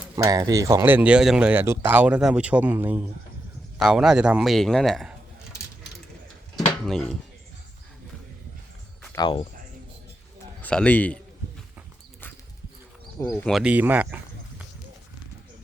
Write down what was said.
แหมพี่ของเล่นเยอะจังเลยอ่ะดูเตานะท่านผู้ชมนี่ เตาน่าจะทำเองนะเนี่ย นี่ เตา สาลี่ โอ้หัวดีมาก